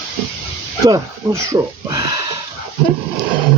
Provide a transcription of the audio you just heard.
Так, ну що.